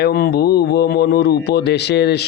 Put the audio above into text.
Swayambhuva মনুর উপদেশের।